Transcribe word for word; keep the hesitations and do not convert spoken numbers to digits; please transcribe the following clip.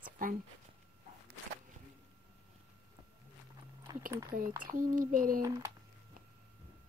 It's fun. You can put a tiny bit in.